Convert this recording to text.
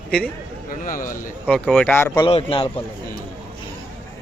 ఇది? రెండు నాలుగు వల్లే. ఓకే, ఒకటి 6 పళ్ళు, ఒకటి 4 పళ్ళు.